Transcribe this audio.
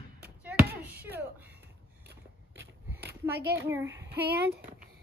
So you're gonna shoot by getting your hand.